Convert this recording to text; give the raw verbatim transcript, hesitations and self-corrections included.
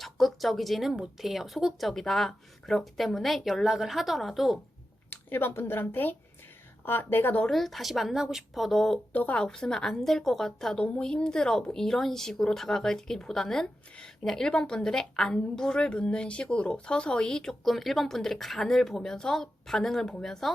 적극적이지는 못해요. 소극적이다. 그렇기 때문에 연락을 하더라도 일 번 분들한테 아, 내가 너를 다시 만나고 싶어. 너, 너가 없으면 안 될 것 같아. 너무 힘들어. 뭐 이런 식으로 다가가기보다는 그냥 일 번 분들의 안부를 묻는 식으로 서서히 조금 일 번 분들의 간을 보면서 반응을 보면서.